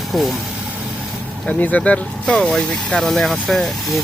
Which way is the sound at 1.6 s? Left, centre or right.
Left.